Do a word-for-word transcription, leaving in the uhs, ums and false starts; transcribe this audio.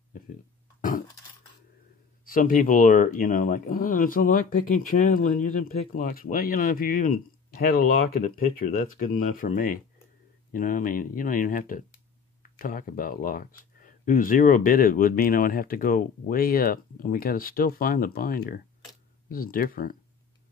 If it, some people are, you know, like, oh, it's a lock picking channel and you didn't pick locks. Well, you know, if you even had a lock in the picture, that's good enough for me. You know, I mean, you don't even have to talk about locks. Ooh, zero bitted would mean I would have to go way up, and we gotta still find the binder. This is different.